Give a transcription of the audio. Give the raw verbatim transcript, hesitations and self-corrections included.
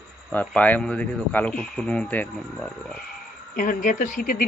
আর পায়ের মধ্যে দেখি তো কালো কুটকুট মধ্যে একদম ভালো। এখন যেহেতু শীতের দিন।